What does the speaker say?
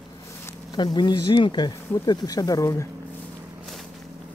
Как бы низинка, вот эта вся дорога.